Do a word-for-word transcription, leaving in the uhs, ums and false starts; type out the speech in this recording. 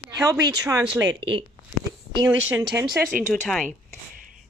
Help me translate E- English sentences into Thai.